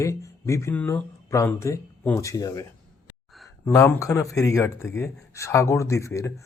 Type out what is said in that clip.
বিভিন্ন প্রান্তে পৌঁছে যাবে। নামখানা ফেরিঘাট থেকে সাগরদ্বীপের।